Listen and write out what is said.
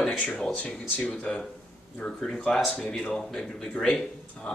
Next year holds. You can see with the recruiting class, maybe it'll be great.